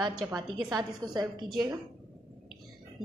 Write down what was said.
चपाती के साथ इसको सर्व कीजिएगा।